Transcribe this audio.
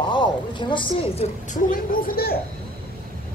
Wow, we cannot see the two rainbow over there.